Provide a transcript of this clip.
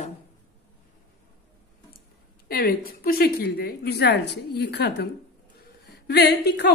Evet, bu şekilde güzelce yıkadım. Ve bir